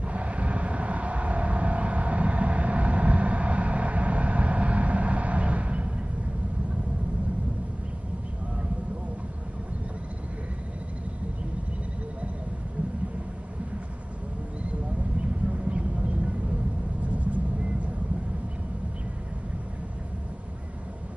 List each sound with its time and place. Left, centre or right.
0.0 s vehicle: right
15.5 s a sound: right
17.1 s vehicle: right